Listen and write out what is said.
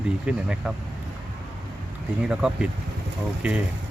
ดีขึ้นเห็นไหมครับ ทีนี้เราก็ปิดโอเค